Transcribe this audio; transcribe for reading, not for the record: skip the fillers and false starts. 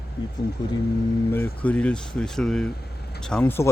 이쁜 그림을 그릴 수 있을 장소가.